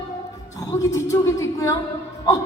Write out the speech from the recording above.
저기 뒤쪽에도 있고요.